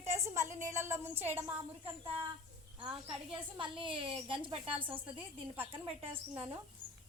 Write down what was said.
పెట్టేసి మళ్ళీ నీళ్ళల్లో ముంచేయడం, ఆ మురికంతా కడిగేసి మళ్ళీ గంజి పెట్టాల్సి వస్తుంది. దీన్ని పక్కన పెట్టేస్తున్నాను.